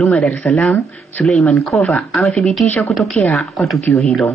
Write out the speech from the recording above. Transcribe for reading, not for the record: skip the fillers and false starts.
Ya Dar es Salaam, Suleiman Kova amethibitisha kutokea kwa tukio hilo.